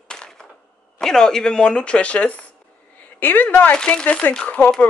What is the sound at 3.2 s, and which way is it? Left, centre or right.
Speech, left.